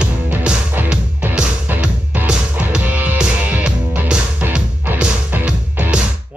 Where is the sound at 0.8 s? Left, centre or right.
Right.